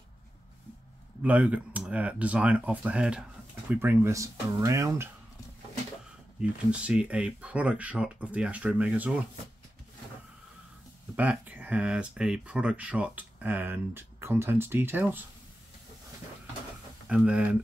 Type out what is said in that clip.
Logo design of the head. If we bring this around, you can see a product shot of the Astro Megazord. The back has a product shot and contents details. And then